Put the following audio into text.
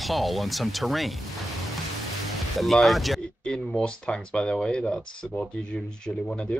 Hull on some terrain. Like in most tanks, by the way, that's what you usually want to do.